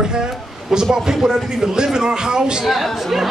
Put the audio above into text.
Had was about people that didn't even live in our house.